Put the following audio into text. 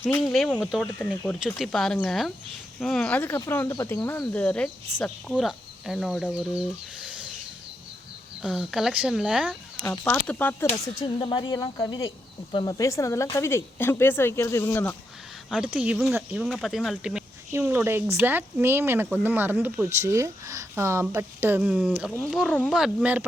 நீங்களே உங்கள் தோட்டத்தை இன்றைக்கி ஒரு சுற்றி பாருங்கள். அதுக்கப்புறம் வந்து பார்த்திங்கன்னா இந்த ரெட் சக்கூரா என்னோட ஒரு கலெக்ஷனில் பார்த்து பார்த்து ரசித்து இந்த மாதிரியெல்லாம் கவிதை, இப்போ நம்ம பேசுனதெல்லாம் கவிதை பேச வைக்கிறது இவங்க தான். அடுத்து இவங்க பார்த்திங்கன்னா அல்டிமேட். இவங்களோட எக்ஸாக்ட் நேம் எனக்கு வந்து மறந்து போச்சு. பட் ரொம்ப ரொம்ப அட்மையர்.